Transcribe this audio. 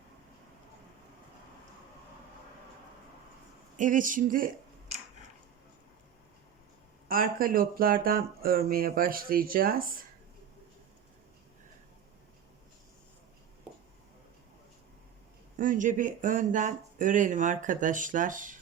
Evet, şimdi arka loblardan örmeye başlayacağız. Önce bir önden örelim arkadaşlar.